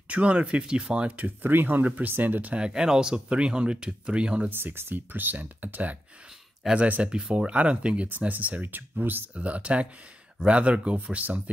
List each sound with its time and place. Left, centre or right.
0.1 s speech: right
1.2 s speech: right
2.5 s speech: centre
4.5 s speech: right
6.6 s speech: centre
7.0 s speech: centre